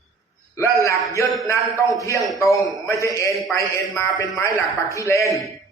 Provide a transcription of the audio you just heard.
และหลักยึดนั้นต้องเที่ยงตรง ไม่ใช่เอ็นไปเอ็นมาเป็นไม้หลักปักขี้เลน